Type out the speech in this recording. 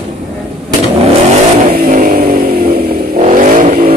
(no speech)